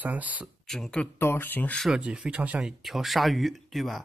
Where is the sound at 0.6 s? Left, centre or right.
Centre.